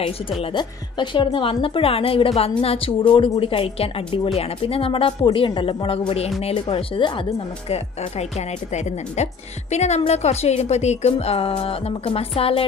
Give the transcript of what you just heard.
കഴിച്ചിട്ടുള്ളത്. പക്ഷേ അവിടെ നിന്ന് വന്നപ്പോഴാണ് ഇവിടെ വന്ന ആ ചൂടോടുകൂടി കഴിക്കാൻ അടിപൊളിയാണ്. പിന്നെ നമ്മുടെ ആ പൊടിയുണ്ടല്ലോ, മുളക് പൊടി എണ്ണയിൽ കുഴച്ചത്, അത് നമുക്ക് കഴിക്കാനായിട്ട് തരുന്നുണ്ട്. പിന്നെ നമ്മൾ കുറച്ച് കഴിയുമ്പോഴത്തേക്കും നമുക്ക് മസാല.